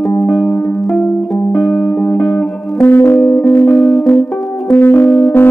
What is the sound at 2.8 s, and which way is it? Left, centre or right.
Music, left.